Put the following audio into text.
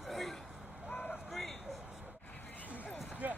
Squeeze. Squeeze.